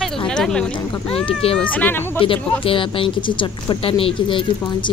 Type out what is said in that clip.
ତ ମୁଁ ତାଙ୍କ ପାଇଁ ଟିକେ ବସିକି ପାଟିରେ ପକାଇବା ପାଇଁ କିଛି ଚଟପଟା ନେଇକି ଯାଇକି ପହଞ୍ଚି।